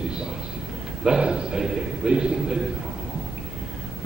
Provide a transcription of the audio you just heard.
Decisive. Let us take a recent example.